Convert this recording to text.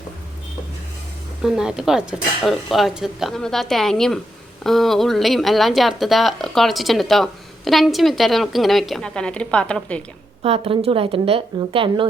നന്നായിട്ട് കുഴച്ചെടുക്കാം. നമ്മളിതാ തേങ്ങയും ഉള്ളിയും എല്ലാം ചേർത്ത് ഇതാ കുഴച്ചിട്ടുണ്ട് കേട്ടോ. ഒരു 5 മിനിറ്റ് വരെ നമുക്ക് ഇങ്ങനെ വെക്കാം. ഉണ്ടാക്കാനായിട്ടൊരു പാത്രം എടുത്ത് വയ്ക്കാം. പാത്രം ചൂടായിട്ടുണ്ട്. നമുക്ക് എണ്ണ.